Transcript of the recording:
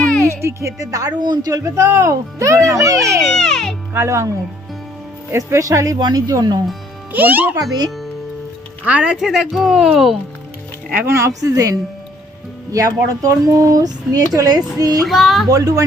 মিষ্টি খেতে দারুণ, চলবে তো? কালো আঙুর স্পেশালি বনির জন্য, বল্টুও পাবে। আর আছে দেখো এখন অফ সিজন, ইয়া বড় তরমুজ নিয়ে চলে এসেছি বল্টু।